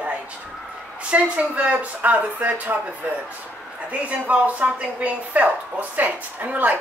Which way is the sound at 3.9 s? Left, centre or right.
Right.